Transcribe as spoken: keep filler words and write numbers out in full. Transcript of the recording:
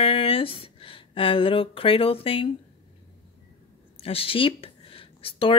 A little cradle thing. A sheep. Store.